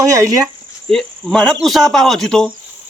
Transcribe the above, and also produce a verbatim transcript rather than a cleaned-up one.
અહીં આવી લ્યા. એ મને પૂછા પાવો હજુ તો.